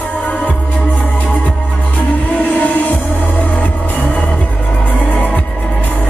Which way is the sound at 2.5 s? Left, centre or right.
Left.